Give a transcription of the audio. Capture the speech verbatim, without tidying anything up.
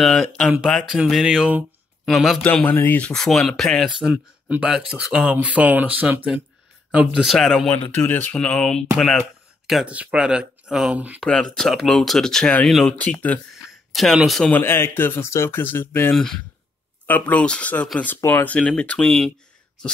Uh, unboxing video. Um, I've done one of these before in the past, and unboxed a um, phone or something. I've decided I wanted to do this when um when I got this product um product to upload to the channel. You know, keep the channel somewhat active and stuff, because it's been uploads and stuff and sparse and in between. So.